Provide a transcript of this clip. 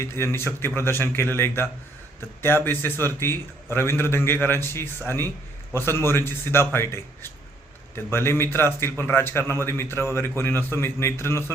यांनी शक्ती प्रदर्शन केलेलं एकदा. तर त्या बेसिसवरती रवींद्र धंगेकरांशी आणि वसंत मोरेंची सीधा फाईट आहे. ते भले मित्र असतील, पण राजकारणामध्ये मित्र वगैरे कोणी नसतो, मित्र नसतो.